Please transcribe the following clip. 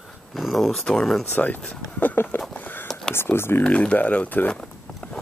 No storm in sight. It's supposed to be really bad out today.